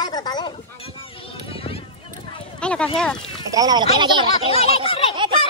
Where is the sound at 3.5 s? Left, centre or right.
Centre.